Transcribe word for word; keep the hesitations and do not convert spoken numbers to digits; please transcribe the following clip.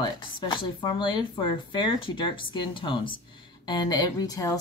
Specially formulated for fair to dark skin tones, and it retails.